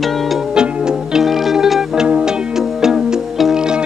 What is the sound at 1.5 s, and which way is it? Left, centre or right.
Music, centre.